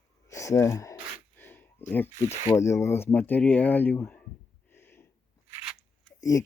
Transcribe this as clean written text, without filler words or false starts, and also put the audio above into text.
Все як підходило з матеріалів.